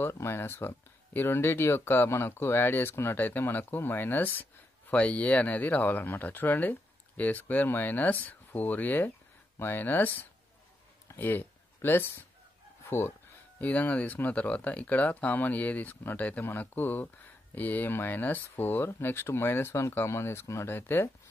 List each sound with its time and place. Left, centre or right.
0.1 s speech: left
4.9 s speech: left
13.6 s speech: left